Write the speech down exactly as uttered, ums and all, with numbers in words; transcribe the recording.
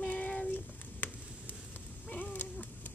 Mary.